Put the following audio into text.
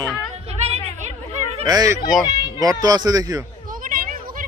এই গর্ত আছে দেখিও।